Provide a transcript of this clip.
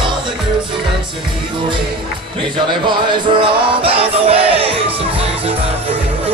All the girls were dancing away. These jolly boys were all by the way. Sometimes around the